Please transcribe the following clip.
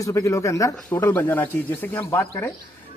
रुपए किलो के अंदर टोटल बन जाना चाहिए। जैसे कि हम बात करें